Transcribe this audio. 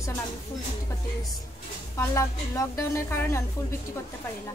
আমি ফুল বিক্রি করতে গেছি। লকডাউনের কারণে আমি ফুল বিক্রি করতে পারি না।